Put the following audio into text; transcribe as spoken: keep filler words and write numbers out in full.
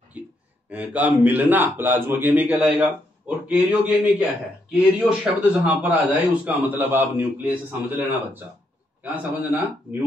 का मिलना प्लाज्मोगेमी कहलाएगा। और कैरियोगेमी क्या है? कैरियो शब्द जहां पर आ जाए उसका मतलब आप न्यूक्लियस समझ लेना बच्चा, क्या समझना?